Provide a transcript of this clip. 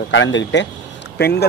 கலந்துக்கிட்டு பெண்கள்.